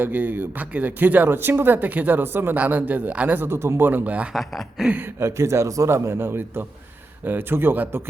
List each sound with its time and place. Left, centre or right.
0.0 s speech: right
4.4 s speech: centre
5.2 s a man's voice: right